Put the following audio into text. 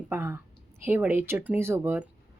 पहा, हे वडे चटणीसोबत.